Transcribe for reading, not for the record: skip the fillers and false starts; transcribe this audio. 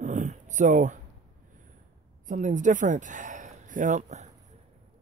So something's different. Yep.